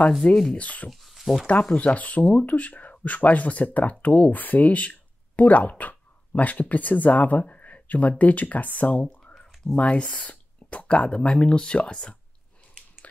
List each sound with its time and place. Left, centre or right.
0.2 s speech: left
0.8 s speech: centre
1.8 s speech: left
9.0 s a sound: centre
9.8 s speech: left